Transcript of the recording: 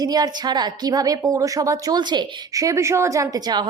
Engineer ছাড়া কিভাবে পৌরসভা চলছে সে বিষয়েও জানতে চাওয়া হয়।